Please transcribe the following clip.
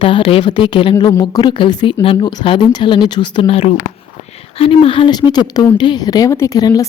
రేవతి, కిరణ్లు ముగ్గురు కలిసి నన్ను సాధించాలని చూస్తున్నారు అని మహాలక్ష్మి చెప్తూ ఉంటే రేవతి కిరణ్ల.